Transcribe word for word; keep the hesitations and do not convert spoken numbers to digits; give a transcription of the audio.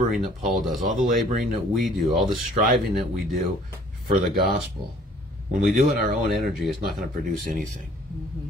That Paul does, all the laboring that we do, all the striving that we do for the gospel, when we do it in our own energy, it's not gonna produce anything. Mm-hmm.